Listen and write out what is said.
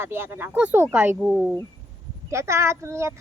Bag लाव. कसो काय गो? त्याचा तुम्ही.